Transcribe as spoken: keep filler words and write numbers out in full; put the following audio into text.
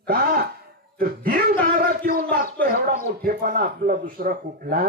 का तर देव दारात येऊन मागतो, एवढा मोठेपणा आपला दुसरा कुठला.